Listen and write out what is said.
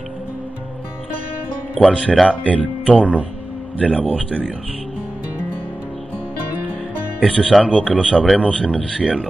¿Cuál será el tono de la voz de Dios? Esto es algo que lo sabremos en el cielo.